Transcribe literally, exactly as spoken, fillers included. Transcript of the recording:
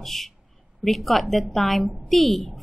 Record the time T.